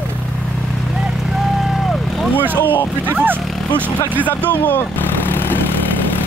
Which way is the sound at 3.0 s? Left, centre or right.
Right.